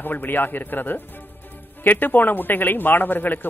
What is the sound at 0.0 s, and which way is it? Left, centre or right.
Speech, left.